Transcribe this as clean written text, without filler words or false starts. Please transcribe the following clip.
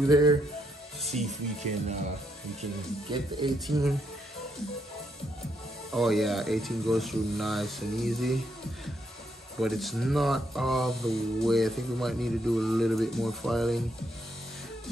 There, see if we can get the 18. Oh yeah, 18 goes through nice and easy, but it's not all the way. I think we might need to do a little bit more filing.